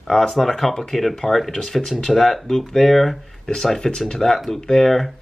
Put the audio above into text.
It's not a complicated part. It just fits into that loop there. This side fits into that loop there.